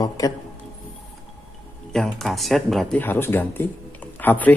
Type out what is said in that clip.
Soket yang kaset berarti harus ganti Humphrey.